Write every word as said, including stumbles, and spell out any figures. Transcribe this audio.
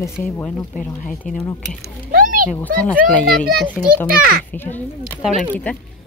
Sí, bueno, pero ahí tiene uno que me gustan las playeritas. Y la Tommy Hilfiger. ¿Está blanquita?